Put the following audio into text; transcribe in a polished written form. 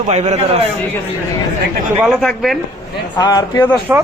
ভাই বেড়াদার আছে। তো ভালো থাকবেন। আর প্রিয় দর্শক।